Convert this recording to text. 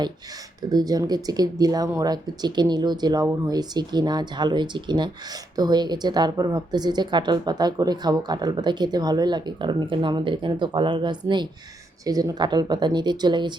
তো দুজনকে চেখে দিলাম, ওরা একটু চেখে নিল যে লবণ হয়েছে কি না, ঝাল হয়েছে কি না। তো হয়ে গেছে। তারপর ভাবতেছি যে কাঁঠাল পাতা করে খাবো। কাঁঠাল পাতা খেতে ভালোই লাগে, কারণ এখানে আমাদের এখানে তো কলার গাছ নেই, সেই জন্য কাঁঠাল পাতা নিতে চলে গেছি।